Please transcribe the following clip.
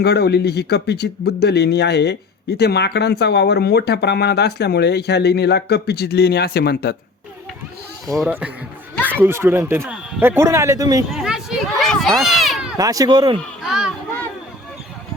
घडवलेली ही कपिचित बुद्ध लेणी आहे. इथे माकडांचा वावर मोठ्या प्रमाणात असल्यामुळे ह्या लेणीला कपिचित लेणी असे म्हणतात. स्कूल स्टुडंट आहेत. कुठून आले तुम्ही? हा, नाशिकवरून.